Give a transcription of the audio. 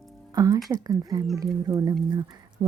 ಆಶಕ್ಕನ ಫ್ಯಾಮಿಲಿಯವರು ನಮ್ಮನ್ನ.